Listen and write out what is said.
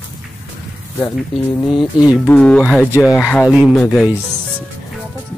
Dan ini Ibu Haja Halimah guys.